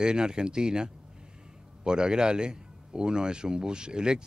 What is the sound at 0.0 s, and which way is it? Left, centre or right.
Speech, right.